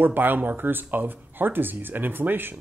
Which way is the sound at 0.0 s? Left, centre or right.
Right.